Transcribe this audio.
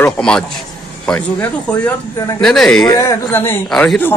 আৰু সমাজ হয়। যোগেতো শৰীৰত কেনেকে নাই, সেইটো জানেই। আৰু সেইটো।